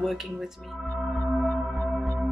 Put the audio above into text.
Working with me.